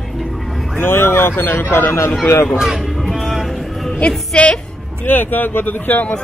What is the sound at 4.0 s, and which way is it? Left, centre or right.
Speech, left.